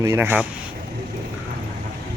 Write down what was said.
นี้นะครับ